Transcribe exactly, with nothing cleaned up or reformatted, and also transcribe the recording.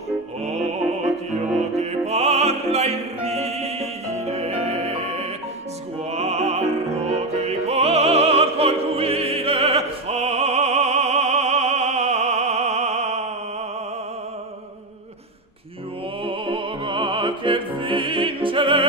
Occhio che parla e ride, sguardo che il cor conquide, ah, chioma che vince.